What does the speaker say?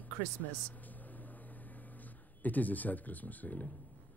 Christmas. It is a sad Christmas, really.